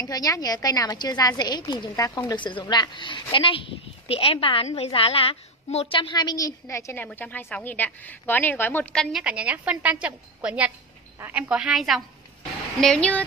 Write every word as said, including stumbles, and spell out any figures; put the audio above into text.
Thôi nhá, những cây nào mà chưa ra rễ thì chúng ta không được sử dụng lại. Cái này thì em bán với giá là một trăm hai mươi nghìn. Đây, trên này một trăm hai mươi sáu nghìn ạ. Gói này gói một cân nhá cả nhà nhá, phân tan chậm của Nhật. Đó, em có hai dòng. Nếu như